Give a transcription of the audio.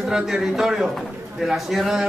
Nuestro territorio de la Sierra de